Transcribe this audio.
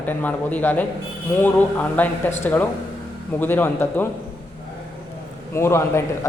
Attend ಮಾಡ್ಬೋದು. ಈಗಾಗಲೇ ಮೂರು ಆನ್ಲೈನ್ ಟೆಸ್ಟ್ಗಳು ಮುಗಿದಿರುವಂಥದ್ದು. ಮೂರು ಆನ್ಲೈನ್ ಟೆಸ್ಟ್.